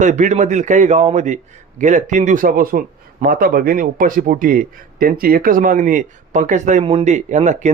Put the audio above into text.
तर बीडमधील काही गावामध्ये गेल्या 3 दिवसापासून माता भगिनी उपाशीपोटी आहे. त्यांची एकच मागणी आहे, पंकजाताई मुंडे यांना.